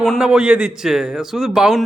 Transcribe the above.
বন্যা বইয়ে দিচ্ছে, শুধু বাউন্ডারি।